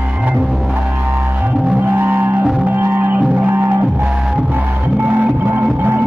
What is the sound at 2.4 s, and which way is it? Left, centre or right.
Music, centre.